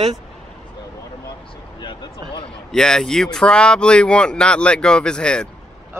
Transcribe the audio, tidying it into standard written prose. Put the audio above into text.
Is that water moccasin? Yeah, that's a water moccasin. Yeah, you probably won't not let go of his head.